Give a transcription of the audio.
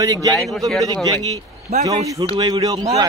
दिख जाएगी तुमको, वीडियो दिख जाएंगी जो शूट हुई वीडियो हमको।